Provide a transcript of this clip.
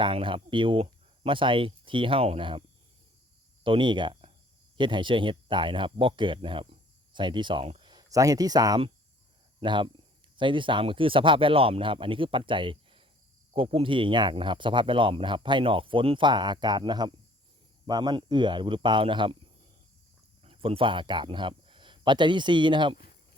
างๆนะครับปลิวมาใส่ที่เฮ้านะครับ ตัวนี้ก็ เฮ็ดให้เชื้อเห็ดตายนะครับบ่เกิดนะครับสาเหตุที่ 2 สาเหตุที่3นะครับสาเหตุที่ 3 ก็คือสภาพแวดล้อมนะครับ อันนี้คือปัจจัย ควบคุมที่ยากนะครับ สภาพแวดล้อมนะครับ ภายนอกฝนฟ้าอากาศนะครับ ว่ามันเอื้อหรือเปล่านะครับ ฝนฟ้าอากาศนะครับ ปัจจัยที่4นะครับ